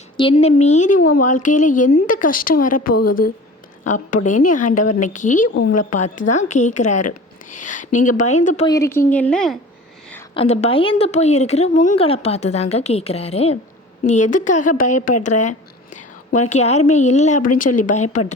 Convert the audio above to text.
என்னை மீறி உன் வாழ்க்கையில் எந்த கஷ்டம் வரப்போகுது அப்படின்னு ஆண்டவர் இன்னைக்கு உங்களை பார்த்து தான் கேட்குறாரு. நீங்கள் பயந்து போயிருக்கீங்கல்ல, அந்த பயந்து போயிருக்கிற உங்களை பார்த்து தாங்க கேட்குறாரு. நீ எதுக்காக பயப்படுற? உனக்கு யாருமே இல்லை அப்படின்னு சொல்லி பயப்படுற.